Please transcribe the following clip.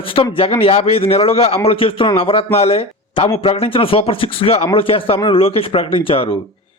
ప్రస్తుతం జగన్ 55 నెలలుగా అమలు చేస్తున్న నవరత్నాలే తాము ప్రకటించిన సూపర్ 6గా అమలు చేస్తామని లోకేష్ ప్రకటించారు.